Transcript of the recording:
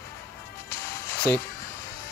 See?